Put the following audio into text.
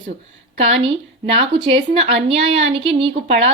కానీ నాకు చేసిన అన్యాయానికి నీకు.